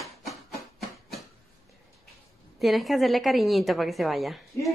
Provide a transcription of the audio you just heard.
Tienes que hacerle cariñito para que se vaya.